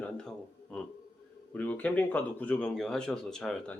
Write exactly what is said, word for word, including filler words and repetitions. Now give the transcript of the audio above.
안 타고. 응. 그리고 캠핑카도 구조 변경하셔서 잘 다니.